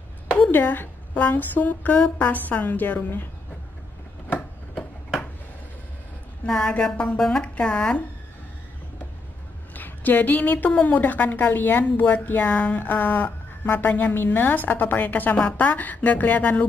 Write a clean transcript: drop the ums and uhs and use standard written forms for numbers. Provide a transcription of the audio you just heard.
Udah, langsung ke pasang jarumnya. Nah, gampang banget kan? Jadi ini tuh memudahkan kalian buat yang matanya minus atau pakai kacamata, nggak kelihatan.